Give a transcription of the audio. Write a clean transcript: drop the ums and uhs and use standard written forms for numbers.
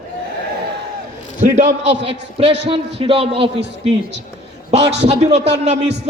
Freedom of expression, freedom of speech, বাক স্বাধীনতার নাম ইসলাম।